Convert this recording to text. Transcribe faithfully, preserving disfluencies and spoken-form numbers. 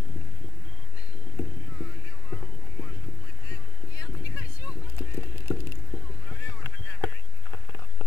Левую руку можешь отпустить. Нет, не хочу. Управляй лучше камерой.